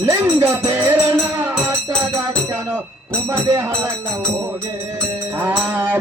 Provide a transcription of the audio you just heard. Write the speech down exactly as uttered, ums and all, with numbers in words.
ಲಿಂಗ ಪೇರಣ ಆಟಗಟ್ಟನು ಕುಮದೆ ಹಳಕ ಹೋಗಿ. ಆ.